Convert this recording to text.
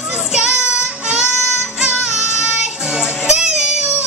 The sky. Baby, you